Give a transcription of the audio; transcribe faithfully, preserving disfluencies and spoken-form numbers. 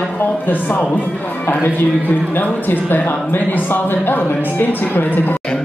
Of the South, and if you could notice, there are many southern elements integrated.